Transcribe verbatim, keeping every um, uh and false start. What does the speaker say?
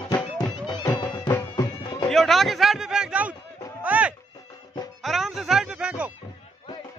ये उठा के साइड पे फेंक दाऊद, ओए आराम से साइड पे फेंको।